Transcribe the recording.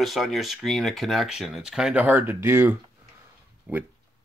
On your screen a connection. It's kind of hard to do with